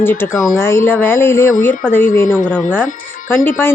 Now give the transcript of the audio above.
இருக்கவங்க, இல்லை வேலையிலேயே உயர் பதவி வேணுங்கிறவங்க கண்டிப்பாக.